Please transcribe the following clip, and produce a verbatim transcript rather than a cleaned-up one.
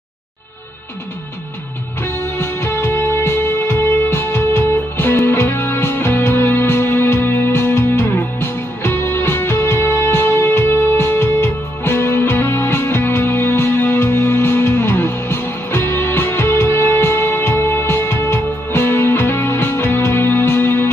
(no speech)